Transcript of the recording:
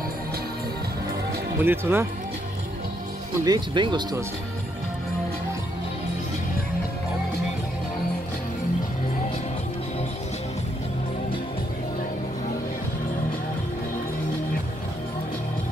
Bonito, né? Um ambiente bem gostoso.